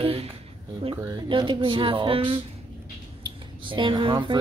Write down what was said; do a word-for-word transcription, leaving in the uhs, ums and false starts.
Craig. I don't think we have him. Stan Humphries.